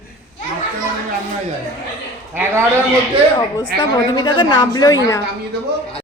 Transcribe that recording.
রান্না হয়ে যাবে 11টার মধ্যে। অবস্থা, মধুমিতা তো নামলোই না। নামিয়ে দেবো।